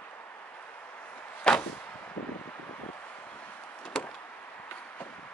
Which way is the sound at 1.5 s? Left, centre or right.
Centre.